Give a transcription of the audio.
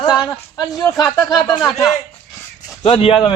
અને જો ખાતા ખાતા નાઠા. તો દિયા તમે.